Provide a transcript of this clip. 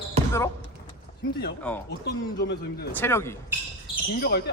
힘들어? 힘드냐고? 어. 어떤 점에서 힘드냐? 체력이. 공격할 때?